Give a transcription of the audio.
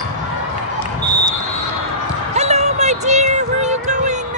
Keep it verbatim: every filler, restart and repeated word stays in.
Hello, my dear. Where are you going?